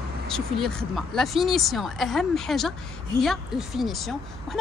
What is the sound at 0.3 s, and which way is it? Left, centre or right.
Speech, centre.